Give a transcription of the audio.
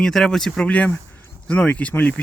Мені треба ці проблеми. Знову якісь малі.